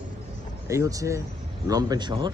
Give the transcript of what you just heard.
এই হচ্ছে নমপেন শহর।